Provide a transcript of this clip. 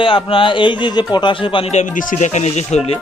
আপনার এই যে পটাশের পানিটা আমি দিচ্ছি, দেখেন এই যে শরীরে।